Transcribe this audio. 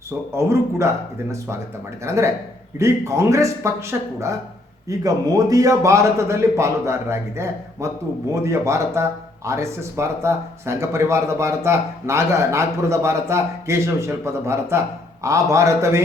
So ಅವರು ಕೂಡ ಇದನ್ನು ಸ್ವಾಗತ ಮಾಡಿದ್ದಾರೆ. ಅಂದರೆ ಇಡೀ ಕಾಂಗ್ರೆಸ್ ಪಕ್ಷ ಕೂಡ ಈಗ ಮೋದಿಯ ಭಾರತದಲ್ಲಿ ಪಾಲುದಾರರಾಗಿದೆ ಮತ್ತು ಮೋದಿಯ ಭಾರತ, RSS Bharat, ಸಂಘ ಪರಿವಾರದ ಭಾರತ, ನಾಗ್ಪುರದ ಭಾರತ, ಕೇಶವ ಶಿಲ್ಪದ ಭಾರತ, ಆ ಭಾರತವೇ.